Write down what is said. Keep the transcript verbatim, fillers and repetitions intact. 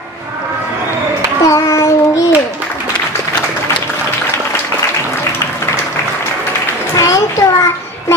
Thank you. Thank you.